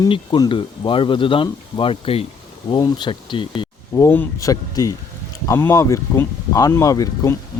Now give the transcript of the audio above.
எண்ணிக்கொண்டு வாழ்வதுதான் வாழ்க்கை. ஓம் சக்தி. ஓம் சக்தி. அம்மாவிற்கும் ஆன்மாவிற்கும்.